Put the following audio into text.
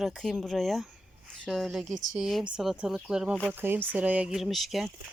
Bırakayım buraya. Şöyle geçeyim. Salatalıklarıma bakayım seraya girmişken.